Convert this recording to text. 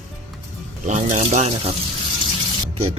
ล้างน้ำได้นะครับ สังเกต